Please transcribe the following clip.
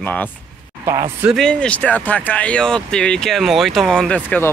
ます。バス便にしては高いよっていう意見も多いと思うんですけど。